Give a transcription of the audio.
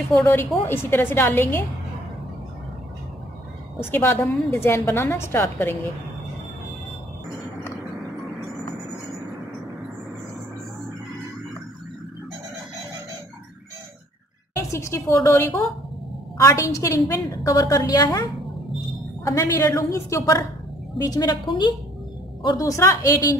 4 डोरी को इसी तरह से डाल लेंगे। उसके बाद हम डिजाइन बनाना स्टार्ट करेंगे। 64 डोरी को 8 इंच के रिंग पिन cover कर लिया है। अब मैं मिरर लूंगी, इसके ऊपर बीच में रखूंगी और दूसरा 8 इंच।